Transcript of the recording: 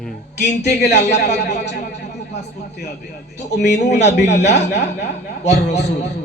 কিনতে গেলে আল্লাহ পাক বলছেন দুটো কাজ করতে হবে, তুমিনুনা বিল্লাহ ওয়ার রাসূল।